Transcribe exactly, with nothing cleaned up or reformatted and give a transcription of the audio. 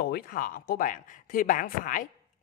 Tuổi thọ của bạn thì bạn phải.